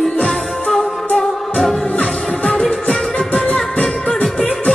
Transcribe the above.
ও ও ও পাশের বাড়ির চ্যাংড়া পোলা প্রেম করিতে।